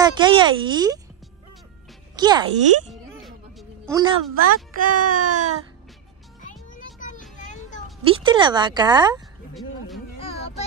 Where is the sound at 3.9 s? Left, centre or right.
Centre.